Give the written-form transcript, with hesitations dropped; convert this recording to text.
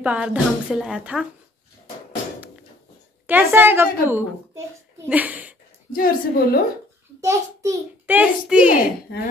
बाहर धाम से लाया था। कैसा है गप्पू? जोर से बोलो। टेस्टी। टेस्टी।